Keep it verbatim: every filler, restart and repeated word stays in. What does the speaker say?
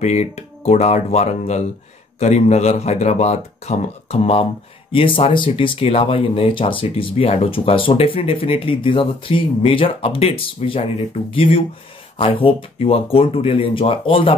Kodad, Warangal, Karimnagar, Hyderabad, खम खम्माम, ये सारे सिटीज के अलावा ये नए चार सिटीज भी ऐड हो चुका है। So definitely definitely these are the three major updates which I needed to give you. I hope you are going to really enjoy all the।